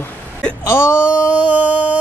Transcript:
Oh!